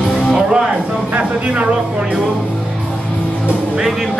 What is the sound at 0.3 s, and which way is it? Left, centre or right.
Music, right.